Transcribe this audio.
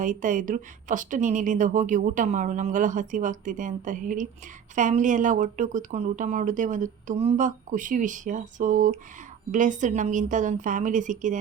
ಬೈತಾ ಇದ್ದರು, ಫಸ್ಟ್ ನೀನು ಇಲ್ಲಿಂದ ಹೋಗಿ ಊಟ ಮಾಡು, ನಮಗೆಲ್ಲ ಹಸಿವಾಗ್ತಿದೆ ಅಂತ ಹೇಳಿ. ಫ್ಯಾಮಿಲಿ ಎಲ್ಲ ಒಟ್ಟು ಕೂತ್ಕೊಂಡು ಊಟ ಮಾಡೋದೇ ಒಂದು ತುಂಬ ಖುಷಿ ವಿಷಯ. ಸೊ ಬ್ಲೆಸ್ಡ್, ನಮ್ಗೆ ಇಂಥದ್ದೊಂದು ಫ್ಯಾಮಿಲಿ ಸಿಕ್ಕಿದೆ.